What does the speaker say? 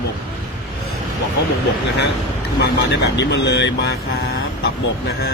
หมก บอกเขาหมกหมกนะฮะมาได้แบบนี้มาเลยมาครับ ตับหมกนะฮะ